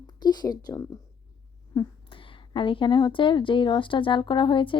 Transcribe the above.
কিসের জন্য? আর এখানে হচ্ছে যেই রসটা জাল করা হয়েছে।